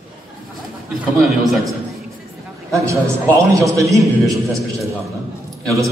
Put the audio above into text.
Ich komme ja nicht aus Sachsen. Nein, ich weiß. Aber auch nicht aus Berlin, wie wir schon festgestellt haben. Ne? Ja, das